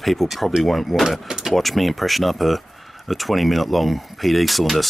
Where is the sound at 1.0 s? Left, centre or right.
Centre.